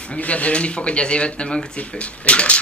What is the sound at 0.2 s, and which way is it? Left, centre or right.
Speech, left.